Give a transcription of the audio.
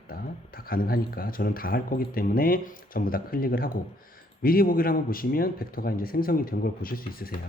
다 가능하니까 저는 다 할 거기 때문에 전부 다 클릭을 하고 미리 보기를 한번 보시면 벡터가 이제 생성이 된 걸 보실 수 있으세요.